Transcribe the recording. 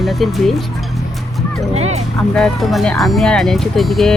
নদীর ব্রিজ। তো আমরা তো মানে আমি আর আরিয়াংশু তো এদিকে।